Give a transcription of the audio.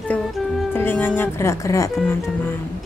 Itu telinganya gerak-gerak teman-teman.